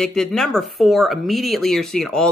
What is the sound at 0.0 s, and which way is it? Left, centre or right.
Speech, centre.